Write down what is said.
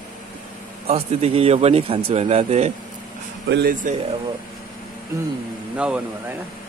अस्तिदेखि यो पनि खान्छु भनिरहेको थिएँ, उसले चाहिँ अब नभन्नु होला होइन।